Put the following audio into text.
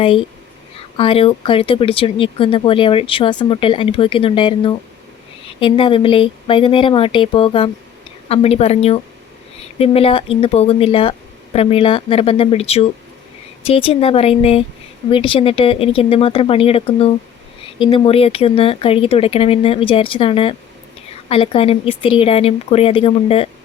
ആരോ കഴുത്തു പിടിച്ചു ഞെക്കുന്ന പോലെ അവൾ ശ്വാസം മുട്ടൽ അനുഭവിക്കുന്നുണ്ടായിരുന്നു. എന്താ വിമലേ, വൈകുന്നേരമാകട്ടെ പോകാം, അമ്മിണി പറഞ്ഞു. വിമല ഇന്ന് പോകുന്നില്ല, പ്രമീള നിർബന്ധം പിടിച്ചു. ചേച്ചി എന്താ പറയുന്നേ? വീട്ടിൽ ചെന്നിട്ട് എനിക്ക് എന്തുമാത്രം പണിയെടുക്കുന്നു. ഇന്ന് മുറിയൊക്കെ ഒന്ന് കഴുകി തുടയ്ക്കണമെന്ന് വിചാരിച്ചതാണ്. അലക്കാനും ഇസ്തിരിയിടാനും കുറേ അധികമുണ്ട്.